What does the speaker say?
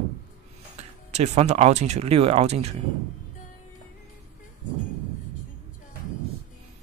这方子凹进去，略微凹进去。